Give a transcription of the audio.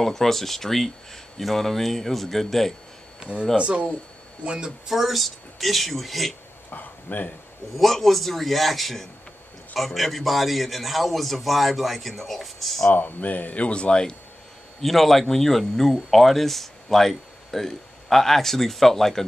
Across the street. You know what I mean? It was a good day. Word up. So when the first issue hit, oh man, what was the reaction of everybody, and how was the vibe like in the office? Oh man, it was like, you know, like when you're a new artist, like I actually felt like a